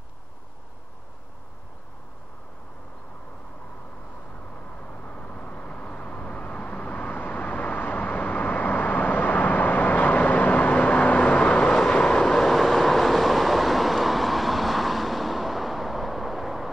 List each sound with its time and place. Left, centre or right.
4.9 s vehicle: left
12.3 s vehicle: centre